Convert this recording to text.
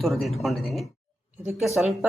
ತುರಿದಿಟ್ಕೊಂಡಿದ್ದೀನಿ. ಇದಕ್ಕೆ ಸ್ವಲ್ಪ.